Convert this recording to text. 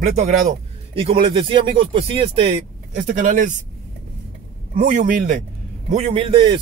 Completo agrado. Y como les decía, amigos, pues sí, este canal es muy humilde, muy humilde.